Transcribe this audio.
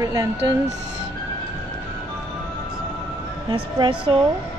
Lanterns, Nespresso.